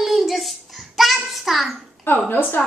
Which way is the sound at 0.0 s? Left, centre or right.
Centre.